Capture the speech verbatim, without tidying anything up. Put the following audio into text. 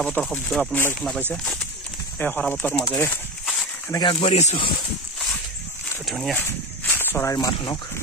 সৰাপাতৰ শব্দ আপোনালোকে শুনা পাইছে। এই সৰাপাতৰ মাজেৰে এনেকৈ আগবাঢ়ি আছোঁ। ধুনীয়া চৰাইৰ মাত শুনক।